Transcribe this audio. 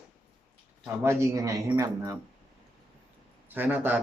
ถามว่ายิงยังไงให้แม่นนะครับ ใช้หน้าตา